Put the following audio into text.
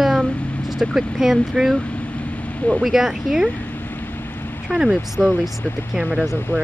Just a quick pan through what we got here. I'm trying to move slowly so that the camera doesn't blur.